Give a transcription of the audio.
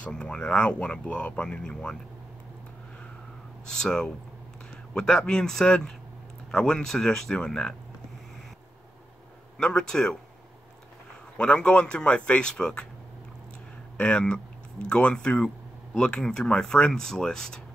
Someone, and I don't want to blow up on anyone. So, with that being said, I wouldn't suggest doing that. Number two, when I'm going through my Facebook and looking through my friends list.